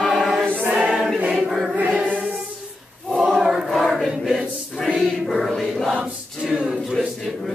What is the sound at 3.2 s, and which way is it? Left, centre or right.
Choir, centre.